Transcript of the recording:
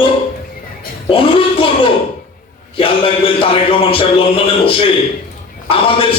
অনুরোধ করব, খেয়াল রাখবেন, তারেক রহমান সাহেব লন্ডনে বসে আমাদের।